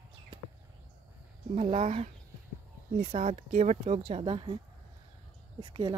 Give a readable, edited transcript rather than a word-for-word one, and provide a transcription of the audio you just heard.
मलाह, निषाद, केवट लोग ज़्यादा हैं। इसके अलावा।